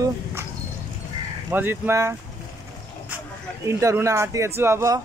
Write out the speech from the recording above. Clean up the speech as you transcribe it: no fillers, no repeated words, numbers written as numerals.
मस्जिदमा inter हुन आँटेको छु अब।